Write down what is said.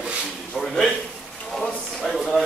それで。はい、お互い。